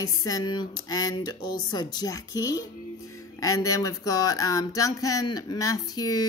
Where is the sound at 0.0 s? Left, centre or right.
Centre.